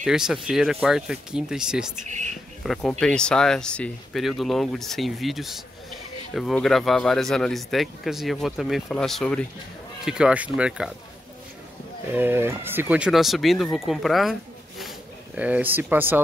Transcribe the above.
Terça-feira, quarta, quinta e sexta. Para compensar esse período longo de sem vídeos, eu vou gravar várias análises técnicas e eu vou também falar sobre o que que eu acho do mercado. Se continuar subindo, vou comprar. Se passar